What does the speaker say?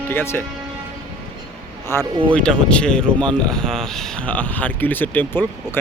ঠিক আছে। আর ওইটা হচ্ছে রোমান হারকিউলিসের টেম্পল।